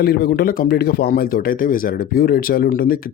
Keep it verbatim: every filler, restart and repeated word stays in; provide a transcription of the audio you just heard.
ఇరవై గుంటలు కంప్లీట్గా ఫామ్ ఆయిల్ తోట అయితే వేశారండి. Pure red soil ఉంటుంది.